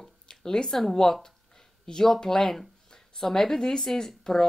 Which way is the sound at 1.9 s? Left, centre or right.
Left.